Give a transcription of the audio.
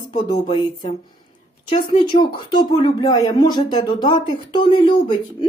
Сподобається. Часничок, хто полюбляє, можете додати, хто не любить,